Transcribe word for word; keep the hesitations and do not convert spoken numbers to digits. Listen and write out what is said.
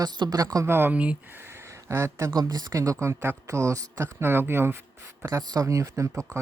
Prostu brakowało mi e, tego bliskiego kontaktu z technologią w, w pracowni, w tym pokoju.